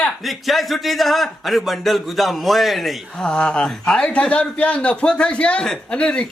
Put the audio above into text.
રિક્ષા છૂટી જશે અને બંડલ ગુદા મોય નહીં. હા, 60,000 રૂપિયા નફો થશે અને.